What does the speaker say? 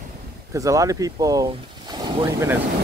Because a lot of people weren't even as